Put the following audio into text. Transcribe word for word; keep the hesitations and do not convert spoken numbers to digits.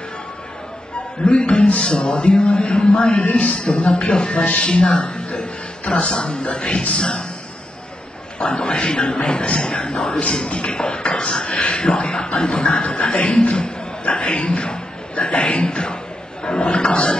Lui pensò di non aver mai visto una più affascinante trasandatezza. Quando lei finalmente se ne andò, lui sentì che qualcosa lo aveva abbandonato da dentro, da dentro, da dentro. Qualcosa.